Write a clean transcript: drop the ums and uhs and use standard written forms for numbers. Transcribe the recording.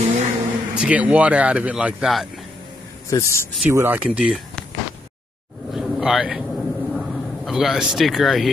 to get water out of it like that. So let's see what I can do. Alright, I've got a stick right here.